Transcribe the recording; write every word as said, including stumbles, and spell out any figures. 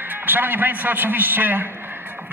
Szanowni Państwo, oczywiście.